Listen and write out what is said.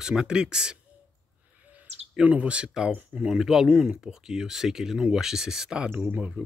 Matrix. Eu não vou citar o nome do aluno, porque eu sei que ele não gosta de ser citado.